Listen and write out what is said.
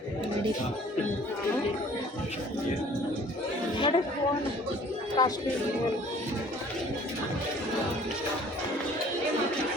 ನಡಿ, ಹೋಗೋಣ. ಕಾಸ್ಟ್ಲಿ.